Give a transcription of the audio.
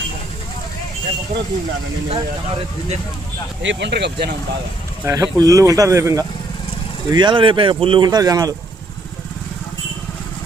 రేపు ఉంటారు కదా జనం బాగా. ఫుల్ ఉంటారు రేపు. ఇంకా ఇవాళ రేపే ఫుల్ ఉంటారు జనాలు.